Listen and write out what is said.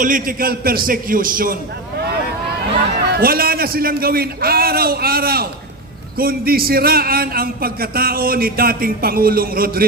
Political persecution. Wala na silang gawin araw-araw kundi siraan ang pagkatao ni dating Pangulong Rodrigo.